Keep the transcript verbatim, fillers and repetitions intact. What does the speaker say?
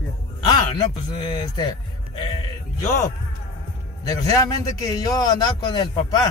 Ah, no, pues este, eh, yo, desgraciadamente que yo andaba con el papá.